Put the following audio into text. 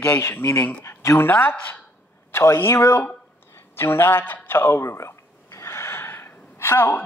Negation, meaning do not toiru, do not ta'oruru. So